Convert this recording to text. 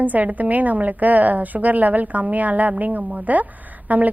எடுத்துமே நம்மளுக்கு sugar level கம்மியாகல அப்படிங்கும்போது நம்மளுக்கு.